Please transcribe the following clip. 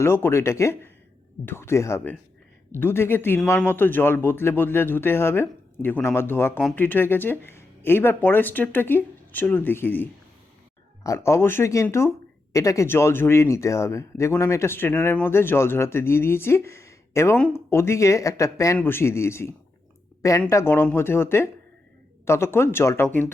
করে এটাকে ধুতে হবে। 2 থেকে 3 বার মতো জল বদলে বদলে ধুতে হবে। দেখুন আমার ধোয়া কমপ্লিট হয়ে গেছে। এইবার পরের স্টেপটা কি, চলুন দেখিয়ে দিই। আর অবশ্যই কিন্তু এটাকে জল ঝরিয়ে নিতে হবে। দেখুন আমি একটা স্ট্রেনারের মধ্যে জল ঝরাতে দিয়ে দিয়েছি এবং ওদিকে একটা প্যান বসিয়ে দিয়েছি। প্যানটা গরম হতে হতে ততক্ষণ জলটাও কিন্তু